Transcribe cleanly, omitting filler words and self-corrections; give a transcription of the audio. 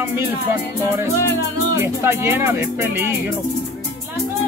Mil factores y está llena de peligro.